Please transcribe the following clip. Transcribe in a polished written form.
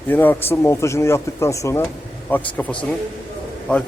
Yeni aksın montajını yaptıktan sonra aks kafasının arka